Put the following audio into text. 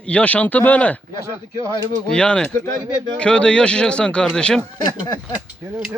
Yaşantı böyle. Yaşantı köy hayrı bu. Yani köyde yaşayacaksan kardeşim.